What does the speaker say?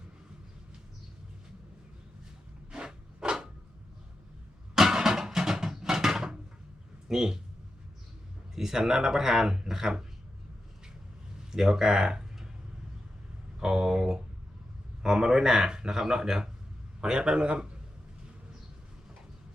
นี่ สีสันน่ารับประทานนะครับ เดี๋ยวกะ เอา หอมมาโรยหน้านะครับเนาะเดี๋ยวขออนุญาตแป๊บนึงครับ